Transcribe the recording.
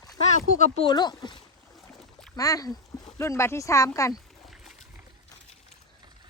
มาเอาคู่กระปูลูก มา รุ่นบาทที่สามกัน